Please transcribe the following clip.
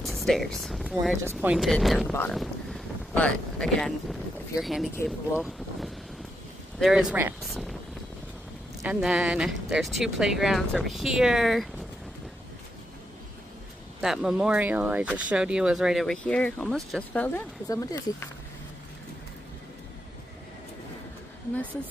Stairs from where I just pointed down the bottom. But again, if you're handicapable, there is ramps. And then there's two playgrounds over here. That memorial I just showed you was right over here. Almost just fell down because I'm a dizzy. And this is